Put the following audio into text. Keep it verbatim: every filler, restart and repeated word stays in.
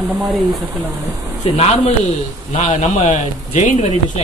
அந்த மாதிரி சர்க்கிளில் வந்து சரி, நார்மல் நான் நம்ம ஜெயிண்ட் வெரைட்டிஸ்லாம்.